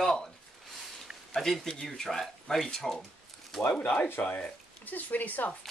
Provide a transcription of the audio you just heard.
God. I didn't think you'd try it. Maybe Tom. Why would I try it? This is really soft.